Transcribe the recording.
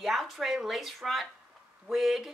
The Outre Lace Front wig.